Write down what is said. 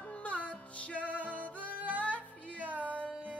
Much of a life you're